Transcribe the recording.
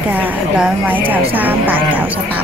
㗎，兩位就398。